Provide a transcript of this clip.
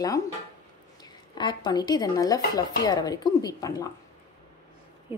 Add பண்ணிவிட்டு இதை நல்லா ஃப்ளஃபி ஆகிற வரைக்கும் பீட் பண்ணலாம்.